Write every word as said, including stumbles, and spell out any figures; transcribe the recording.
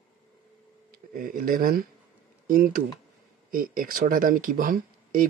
eleven into এই এক্সৰ ঠাইত আমি কি বহাম? এই।